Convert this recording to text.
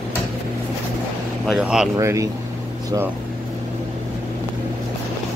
Like a hot and ready. So.